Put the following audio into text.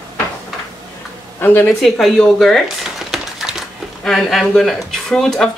I'm gonna take a yogurt and I'm gonna Fruit of